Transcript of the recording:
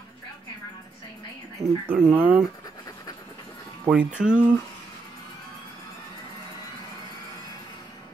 39, 42.